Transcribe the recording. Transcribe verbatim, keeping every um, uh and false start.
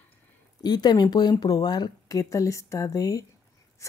Y también pueden probar qué tal está de